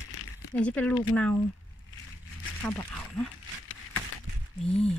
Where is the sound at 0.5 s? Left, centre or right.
Centre.